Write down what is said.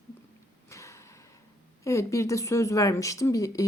Evet, bir de söz vermiştim. Bir